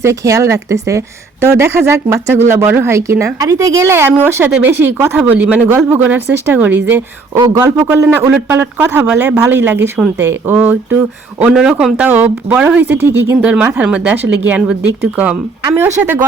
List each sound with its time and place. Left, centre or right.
0.0 s a woman's voice: right
3.8 s a woman's voice: right
5.1 s speech: right
5.6 s speech: right
7.5 s a woman's voice: right
10.5 s a man's voice: centre
10.9 s speech: right
11.5 s a man's voice: centre
11.9 s speech: right
13.0 s a woman's voice: right
13.4 s speech: right